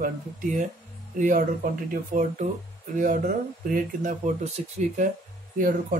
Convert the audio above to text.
150 है। Reorder quantity 4 to reorder period कितना 4 to 6 week है। रीऑर्डर।